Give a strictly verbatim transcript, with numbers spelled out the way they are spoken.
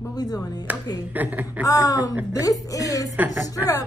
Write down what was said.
But we doing it. Okay. Um, this is Strip.